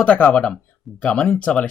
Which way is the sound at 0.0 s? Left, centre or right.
Left.